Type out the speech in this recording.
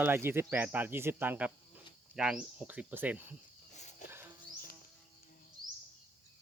ละ28 บาท 20 ตังค์ครับ ยาง60%